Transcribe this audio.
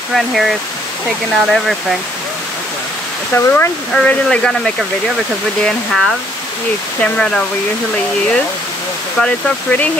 Friend here is taking out everything. So we weren't originally gonna make a video because we didn't have the camera that we usually use. But it's so pretty.